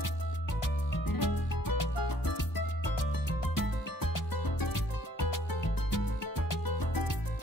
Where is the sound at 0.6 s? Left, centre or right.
Left.